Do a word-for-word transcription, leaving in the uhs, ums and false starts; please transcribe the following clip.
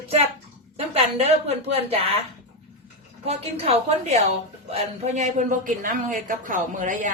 แซ่บนำกันเด้อเพื่อนเพื่อนๆจ๋า พอกินข้าวคนเดียวอันพ่อใหญ่เพิ่นบ่กินน้ำเฮ็ดกับข้าวมื้อละอย่าง